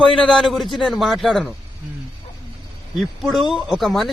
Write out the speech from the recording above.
పోయిన దాని గురించి నేను మాట్లాడను. ఇప్పుడు ఒక మనిషి.